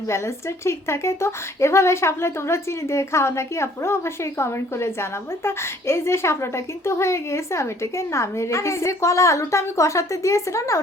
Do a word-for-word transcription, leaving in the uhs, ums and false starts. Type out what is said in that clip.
ব্যালেন্সটা ঠিক থাকে। তো এভাবে শাপলা তোমরা চিনি দিয়ে খাও নাকি আপুরা অবশ্যই কমেন্ট করে জানাবো। তা এই যে শাপলাটা কিন্তু হয়ে গিয়েছে, আমি এটাকে নামিয়ে রেখেছি। যে কলা আলুটা আমি কষাতে দিয়েছিলাম না।